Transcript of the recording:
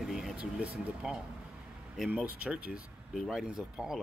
And to listen to Paul. In most churches, the writings of Paul